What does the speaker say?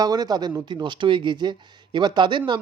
ভাঙনে তাদের নথি নষ্ট হয়ে গিয়েছে। এবার তাদের নাম।